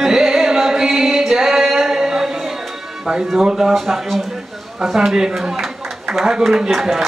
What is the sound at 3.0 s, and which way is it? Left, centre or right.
Speech, centre.